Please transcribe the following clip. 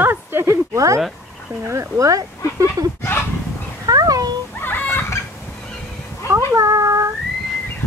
Austin. What? What? Hi. Hola.